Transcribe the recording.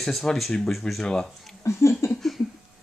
Se svalíš, ať budeš ožralá.